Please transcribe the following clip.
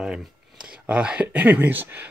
Anyways,